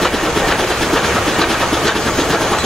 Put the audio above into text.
(no speech)